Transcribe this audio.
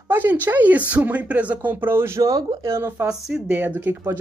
Mas, gente, é isso. Uma empresa comprou o jogo, eu não faço ideia do que pode